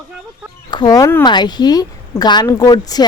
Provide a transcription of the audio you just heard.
এখন মাহি গান করছে।